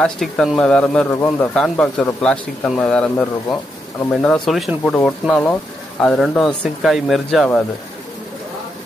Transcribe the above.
Plastic தன்மை வேறு மாதிரி இருக்கும், இந்த ஃபேன் பாக்ஸோட பிளாஸ்டிக் தன்மை வேறு மாதிரி இருக்கும். நம்ம என்னதான் சொல்யூஷன் போட்டு ஒட்டினாலும் அது ரெண்டும் சிங்காகி மெர்ஜ் ஆகாது.